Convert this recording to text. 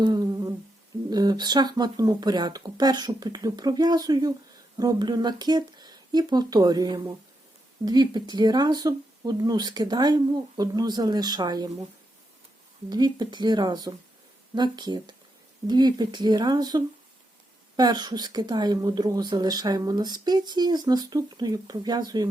В шахматному порядку. Першу петлю пров'язую, роблю накид і повторюємо. Дві петлі разом, одну скидаємо, одну залишаємо. Дві петлі разом, накид. Дві петлі разом, першу скидаємо, другу залишаємо на спиці і з наступною пров'язуємо.